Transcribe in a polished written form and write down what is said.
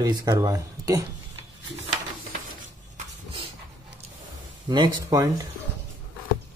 Service करवाए। Okay, next point.